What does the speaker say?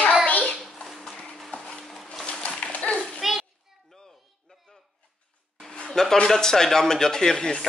Help me. No, not on that side, Amanjot. Here, here.